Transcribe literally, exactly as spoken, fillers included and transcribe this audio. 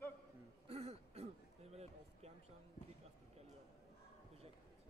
Invalid of Kamsang kick after Calion. Rejected.